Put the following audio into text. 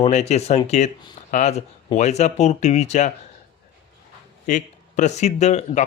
होण्याचे संकेत आज वैजापूर टीव्हीच्या एक प्रसिद्ध.